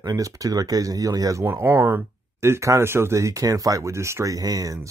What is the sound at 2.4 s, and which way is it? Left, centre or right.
Speech, right.